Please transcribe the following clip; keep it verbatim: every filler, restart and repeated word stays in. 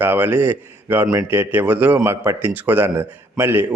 కావాలి, గవర్నమెంట్ ఏటి ఇవ్వదు, మాకు పట్టించుకోదు అన్నది. మళ్ళీ.